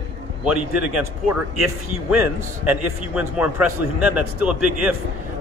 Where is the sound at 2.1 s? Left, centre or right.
Centre.